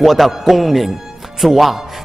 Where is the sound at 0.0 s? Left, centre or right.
Centre.